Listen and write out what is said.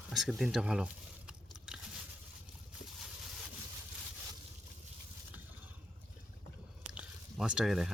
আজকের দিনটা ভালো। মাছটাকে দেখা।